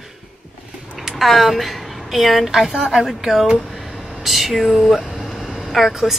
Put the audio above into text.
And I thought I would go to our closest